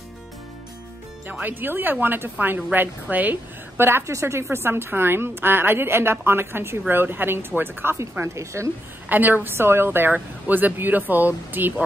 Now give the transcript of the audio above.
Now, ideally, I wanted to find red clay, but after searching for some time, I did end up on a country road heading towards a coffee plantation, and their soil there was a beautiful, deep